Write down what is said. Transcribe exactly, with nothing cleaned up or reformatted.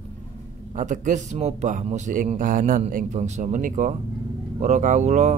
Ateges mobah musik ing kahanan ing bangsa menika, para kawula.